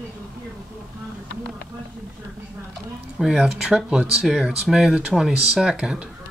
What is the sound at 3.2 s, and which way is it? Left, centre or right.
Speech, centre.